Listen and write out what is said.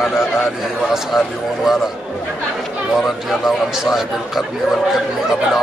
Ala alihi wa ashaabihi wa man wala wa radiyallahu an saahibil qadmi wal kadmi abil.